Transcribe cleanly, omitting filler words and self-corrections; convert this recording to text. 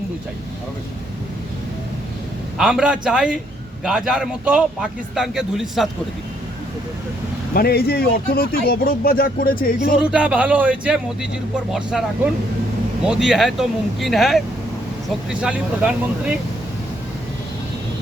হিন্দু চাই। আমরা চাই গাজার মতো পাকিস্তানকে ধূলিসাৎ করে দিই। মানে এই যে এই অর্থনৈতিক অবরোধ বা যা করেছে এগুলো শুরুটা ভালো হয়েছে, মোদিজির উপর ভরসা রাখুন। মোদি হ্যায় তো মুমকিন হ্যায়, শক্তিশালী প্রধানমন্ত্রী।